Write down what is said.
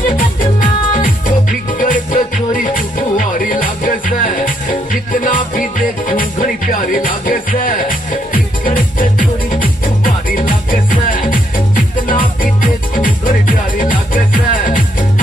बदमाश। वो फिकर तो छोरी तू कुंवारी लागे से, जितना भी देखूं घनी प्यारी लागे से। फिकर तो छोरी तू कुंवारी लागे से, जितना भी देखूं घनी प्यारी लागे से।